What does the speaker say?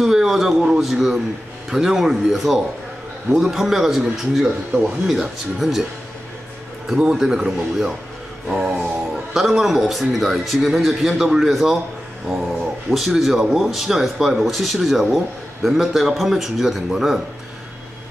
소프트웨어적으로 지금 변형을 위해서 모든 판매가 지금 중지가 됐다고 합니다. 지금 현재 그 부분 때문에 그런 거고요. 다른 거는 뭐 없습니다. 지금 현재 BMW에서 5 시리즈하고 신형 S5하고 7 시리즈하고 몇몇 대가 판매 중지가 된 거는